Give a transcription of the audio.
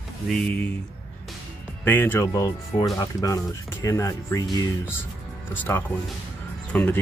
The banjo bolt for the Akebonos, you cannot reuse the stock one from the